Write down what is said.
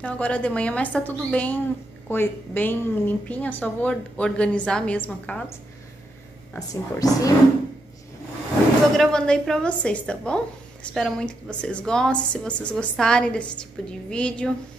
Então agora de manhã, mas tá tudo bem, bem limpinho, só vou organizar mesmo a casa, assim por cima. E vou gravando aí pra vocês, tá bom? Espero muito que vocês gostem. Se vocês gostarem desse tipo de vídeo,